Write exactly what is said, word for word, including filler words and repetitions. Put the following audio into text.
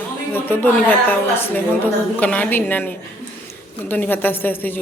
তো ধনি পাতা আসলে এখন তো শুকানা দিন না নি, ধনি পাতা আস্তে আস্তে।